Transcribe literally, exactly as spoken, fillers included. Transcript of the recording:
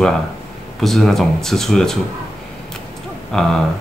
啦，不是那种吃醋的醋啊。